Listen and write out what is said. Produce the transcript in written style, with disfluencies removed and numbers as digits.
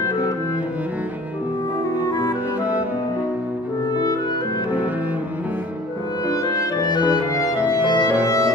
(no speech)